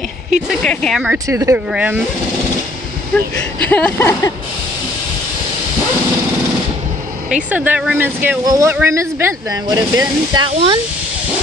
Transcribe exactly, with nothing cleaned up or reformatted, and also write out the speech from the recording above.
He took a hammer to the rim. He said that rim is get well, what rim is bent then? Would it have been that one?